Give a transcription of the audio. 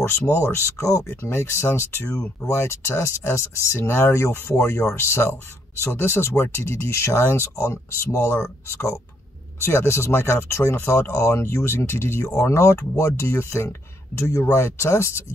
For smaller scope, it makes sense to write tests as scenario for yourself. So this is where TDD shines on smaller scope. So yeah, this is my kind of train of thought on using TDD or not. What do you think? Do you write tests?